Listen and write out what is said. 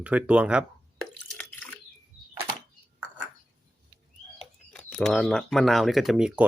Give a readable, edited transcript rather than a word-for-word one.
ถ้วยตวงครับ ตัวมะนาวนี่ก็จะมีกรด